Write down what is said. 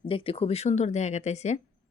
দেখতে খুবই সুন্দর দেখা গেছে।